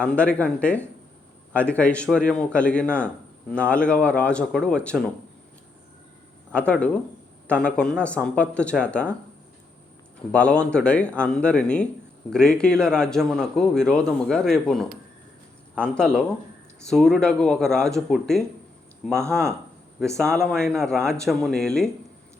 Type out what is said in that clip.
అందరికంటే అధికైశ్వర్యము కలిగిన నాలుగవ రాజొకడు వచ్చును. అతడు తనకున్న సంపత్తు చేత బలవంతుడై అందరినీ గ్రీకీల రాజ్యమునకు విరోధముగా రేపును. అంతలో శూరుడగు ఒక రాజు పుట్టి మహా విశాలమైన రాజ్యము నేలి.